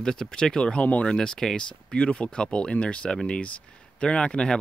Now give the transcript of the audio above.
The particular homeowner in this case, beautiful couple in their 70s, they're not going to have